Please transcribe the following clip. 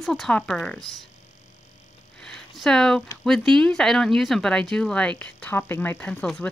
Pencil toppers. So with these, I don't use them, but I do like topping my pencils with.